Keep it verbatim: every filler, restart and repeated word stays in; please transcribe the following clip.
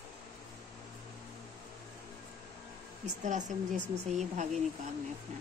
इस तरह से मुझे इसमें से ये धागे निकालने हैं फ्रेंड।